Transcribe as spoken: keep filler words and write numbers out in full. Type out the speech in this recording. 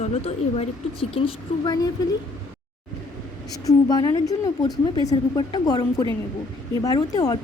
চলো তো এবার একটু চিকেন স্টু বানিয়ে ফেলি। স্টু বানানোর জন্য প্রথমে প্রেসার কুকারটা গরম করে নেব। এবার ওতে অল্প।